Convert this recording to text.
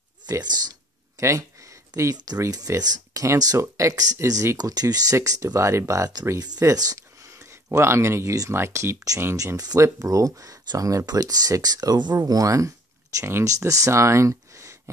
Fifths. Okay, the 3 fifths cancel. X is equal to 6 divided by 3 fifths. Well, I'm going to use my keep, change, and flip rule. So I'm going to put 6 over 1, change the sign,